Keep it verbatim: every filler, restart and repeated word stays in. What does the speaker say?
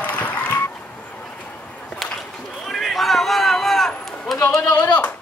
过来，过来，过来！我走，我走，我走。